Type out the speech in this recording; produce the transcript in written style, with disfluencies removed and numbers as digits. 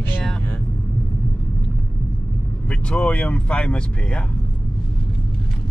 Yeah. Victorian famous pier.